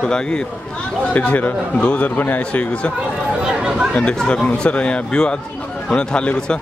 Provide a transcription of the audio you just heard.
लागि यतिखेर डोजर पनि आइसकेको छ, यहाँ देख्न सक्नुहुन्छ। र यहाँ विवाद हुन थालेको छ।